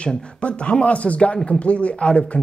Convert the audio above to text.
But Hamas has gotten completely out of control.